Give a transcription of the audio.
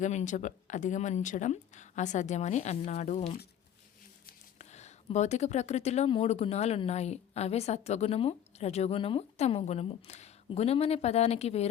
అధిగమించడం అసాధ్యమని అన్నాడు. భౌతిక ప్రకృతిలో మూడు గుణాలున్నాయి. అవే సత్వగుణము, రజోగుణము, తమోగుణము. గుణం అనే పదానికి వేరు.